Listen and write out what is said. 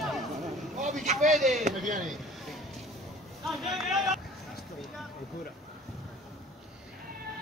Muoviti, Fede! Come vieni? Ancora.